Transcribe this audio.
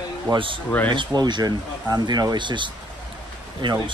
Was an explosion, and you know, it's just, you know,